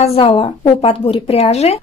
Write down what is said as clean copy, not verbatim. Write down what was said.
Рассказала о подборе пряжи.